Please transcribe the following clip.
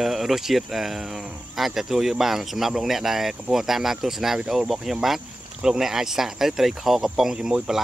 រសជាតិអាចទទួលយកបានសម្រាប់លោកអ្នកដែលកំពុងតាមដានទស្សនាវីដេអូរបស់ខ្ញុំបាទលោកអ្នកអាចសាកទៅត្រីខកំប៉ុងជាមួយបន្លែ។